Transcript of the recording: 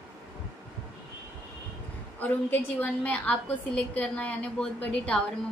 और उनके जीवन में आपको सिलेक्ट करना यानी बहुत बड़ी टावर।